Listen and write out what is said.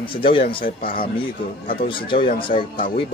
Sejauh yang saya pahami itu atau sejauh yang saya tahu.